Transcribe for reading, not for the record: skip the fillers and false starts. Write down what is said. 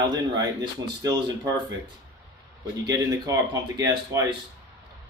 In right, and this one still isn't perfect, but you get in the car, pump the gas twice,